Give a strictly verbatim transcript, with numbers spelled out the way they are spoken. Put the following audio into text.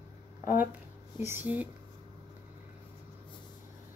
Hop, ici.